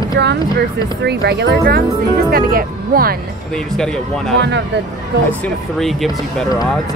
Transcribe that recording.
Drums versus 3 regular drums. So you just got to get one. And then you just got to get one out. One of the gold. I assume 3 gives you better odds.